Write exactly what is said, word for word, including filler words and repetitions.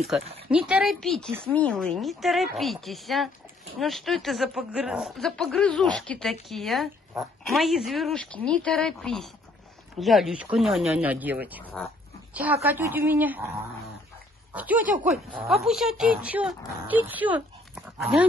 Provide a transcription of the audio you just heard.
Не торопитесь, милые, не торопитесь, а. Ну что это за, погрыз... за погрызушки такие, а? Мои зверушки, не торопись. Я, Люська, ня-ня-ня, девочка. Так, а тетя у меня... Кто такой? А Буся, ты чё? Ты чё? Да.